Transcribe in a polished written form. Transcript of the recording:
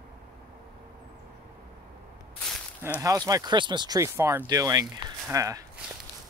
How's my Christmas tree farm doing?